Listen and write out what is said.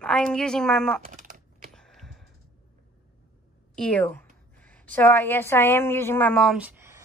I'm using my mom. Ew. So, yes, I am using my mom's.